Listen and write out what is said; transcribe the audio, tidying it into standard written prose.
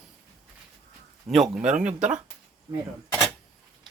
Nyog. Merong nyog to na. Meron.